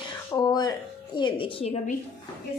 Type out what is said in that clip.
और ये देखिएगा भी।